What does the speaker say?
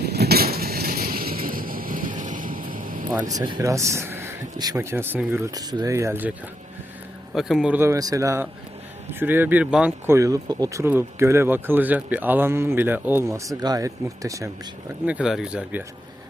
Maalesef biraz iş makinesinin gürültüsü de gelecek. Bakın burada mesela şuraya bir bank koyulup oturulup göle bakılacak bir alanın bile olması gayet muhteşem bir şey. Bak ne kadar güzel bir yer.